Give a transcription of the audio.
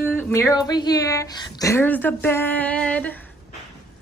Mirror over here. There's the bed.